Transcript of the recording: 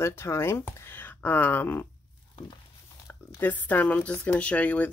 Time. This time I'm just going to show you with